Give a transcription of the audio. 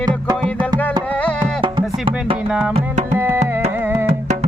இருக்கும் இதழ்களே ரசிப்பேண்டி நாம் இல்ல.